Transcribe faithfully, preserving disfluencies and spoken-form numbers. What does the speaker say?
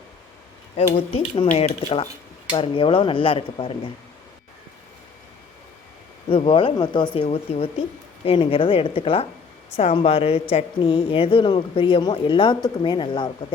ஊற்றி நம்ம எடுத்துக்கலாம். பாருங்கள் எவ்வளோ நல்லா இருக்குது பாருங்கள். இது போல் நம்ம தோசையை ஊற்றி ஊற்றி வேணுங்கிறத எடுத்துக்கலாம். சாம்பார், சட்னி எது நமக்கு பிரியமோ எல்லாத்துக்குமே நல்லாயிருக்கும்.